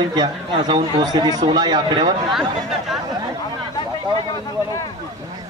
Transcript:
संख्या जाऊन पोहोचते ती 16 या आकड्यावर.